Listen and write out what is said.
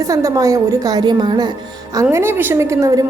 സത്യസന്ധമായ ഒരു കാര്യമാണ്. അങ്ങനെ വിഷമിക്കുന്നവരും.